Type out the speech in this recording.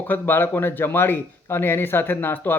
વખત બાળકોને જમાડી અને એની સાથે નાસ્તો.